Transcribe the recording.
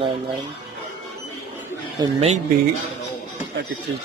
And maybe I could teach.